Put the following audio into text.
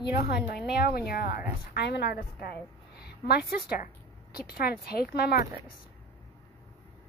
You know how annoying they are when you're an artist. I'm an artist, guys. My sister keeps trying to take my markers.